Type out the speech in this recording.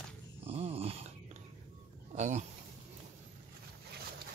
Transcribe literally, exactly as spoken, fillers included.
Ừ.